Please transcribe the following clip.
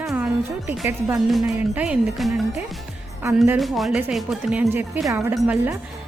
ఆ రోజు టికెట్స్ బంద్ ఉన్నాయంట. ఎందుకనంటే అందరూ హాలిడేస్ అయిపోతున్నాయి అని చెప్పి రావడం వల్ల.